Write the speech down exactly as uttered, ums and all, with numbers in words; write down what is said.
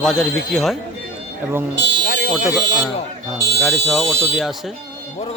বাজারে বিক্রি হয় এবং অটো, হ্যাঁ, গাড়ি সহ অটো দিয়ে আসে।